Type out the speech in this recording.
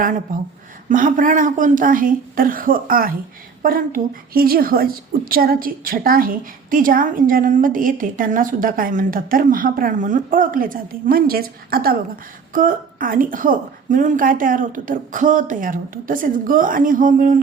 पाहू. महाप्राण हा कोणता आहे? तर ह आहे. परंतु ही जी ह उच्चाराची छटा आहे ती ज्या व्यंजनांमध्ये येते त्यांनासुद्धा काय म्हणतात? तर महाप्राण म्हणून ओळखले जाते. म्हणजेच आता बघा, क आणि ह मिळून काय तयार होतो? तर ख तयार होतो. तसेच ग आणि ह मिळून.